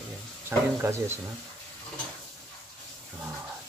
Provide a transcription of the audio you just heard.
예, 작년 가지에서는.